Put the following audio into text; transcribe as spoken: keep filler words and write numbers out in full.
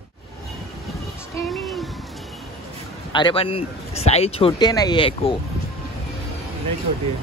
अरे पण साईज छोटी आहे ना ये एको. नाही, छोटी आहे.